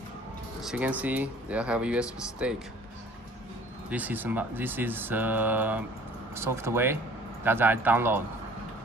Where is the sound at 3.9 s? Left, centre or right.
Centre.